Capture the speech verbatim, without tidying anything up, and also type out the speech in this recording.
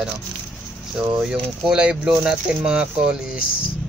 Ano. So yung kulay blue natin mga call is